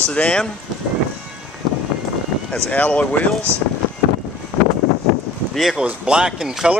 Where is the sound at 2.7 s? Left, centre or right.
Left.